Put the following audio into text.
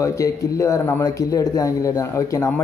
Okay, கில்லு வேறு நம்மளை கில்லு எடுத்து அவன் கில்லு எடுத்தான். ஓகே, நம்ம.